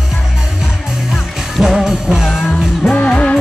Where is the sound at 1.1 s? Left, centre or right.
Centre.